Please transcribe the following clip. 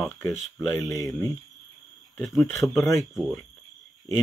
Is bly lê nie. Dit moet gebruik word.